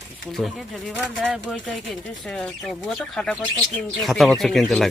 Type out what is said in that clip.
School থেকে যদি বা দেয় বইটই, কিন্তু তবুও তো খাতাপত্র কিনতে খাতাপত্র কিনতে লাগে।